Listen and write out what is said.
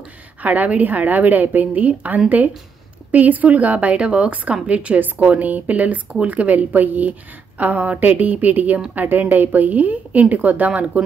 హడావిడి హడావిడి అయిపోయింది. అంతే, పీస్ఫుల్గా బయట వర్క్స్ కంప్లీట్ చేసుకొని పిల్లలు స్కూల్కి వెళ్ళిపోయి teddy PTM attend అయిపోయి ఇంటికి వద్దాం అనుకున్నాను.